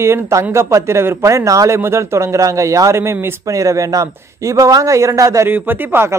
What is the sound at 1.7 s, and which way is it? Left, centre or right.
Speech, right.